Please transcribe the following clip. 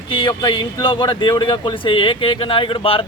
ప్రతి ఒక్క ఇంట్లో కూడా దేవుడిగా కొలిసే ఏకైక నాయకుడు భారత.